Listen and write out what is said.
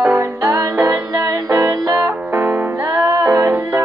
La la la la la la.